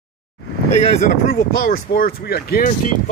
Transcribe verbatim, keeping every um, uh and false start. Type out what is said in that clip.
Hey guys, at Approval Power Sports, we got guaranteed